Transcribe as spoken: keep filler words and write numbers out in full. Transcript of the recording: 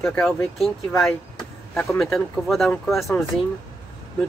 Que eu quero ver quem que vai tá comentando, que eu vou dar um coraçãozinho no